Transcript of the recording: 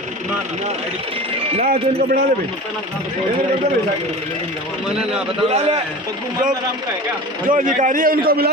ना तो इनको बना ले भाई, बुला ले जो अधिकारी है उनको बुला।